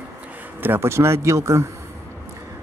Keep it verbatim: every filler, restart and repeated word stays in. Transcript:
Тряпочная отделка.